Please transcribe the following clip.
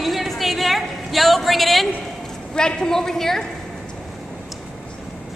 You're gonna stay there. Yellow, bring it in. Red, come over here.